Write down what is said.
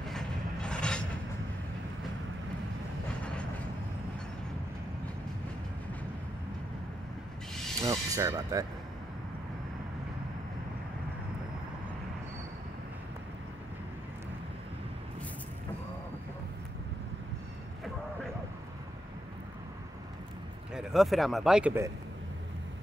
Oh, sorry about that. I had to hoof it on my bike a bit.